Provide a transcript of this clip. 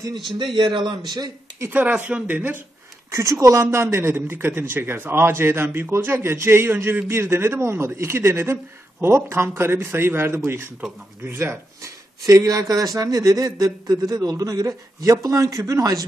İçinde yer alan bir şey. İterasyon denir. Küçük olandan denedim, dikkatini çekerse. A C'den büyük olacak ya. C'yi önce bir 1 denedim, olmadı. 2 denedim. Hop, tam kare bir sayı verdi bu x'in toplamı. Güzel. Sevgili arkadaşlar ne dedi? Dıt dıt dıt olduğuna göre yapılan küpün hacmi.